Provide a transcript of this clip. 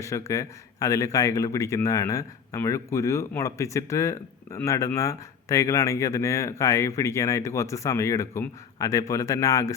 ശേഷമൊക്കെ അതിൽ കായ്കൾ പിടിക്കുന്നതാണ്. നമ്മൾ കുരു മുളപ്പിച്ചിട്ട് നടുന്ന തൈകളാണെങ്കിൽ അതിന് കായ പിടിക്കാനായിട്ട് കുറച്ച് സമയമെടുക്കും. അതേപോലെ തന്നെ.